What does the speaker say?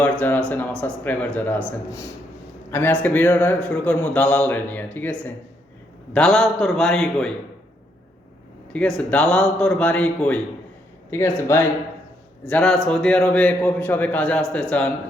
যারা আছেন, আমার সাবস্ক্রাইবার যারা আছেন, আমি আজকে ভিডিওটা শুরু করবো দালাল রে নিয়ে, ঠিক আছে? দালাল তোর বাড়ি কই? ঠিক আছে, দালাল তোর বাড়ি কই? ঠিক আছে ভাই, যারা সৌদি আরবে কফি শপে কাজে আসতে চান,